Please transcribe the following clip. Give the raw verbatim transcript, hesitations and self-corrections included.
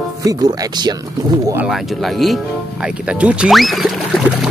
Figur action. Wah, lanjut lagi. Ayo kita cuci.